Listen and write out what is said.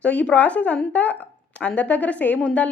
So ఈ process అంతా అందరి దగ్గర సేమ్ ఉందా?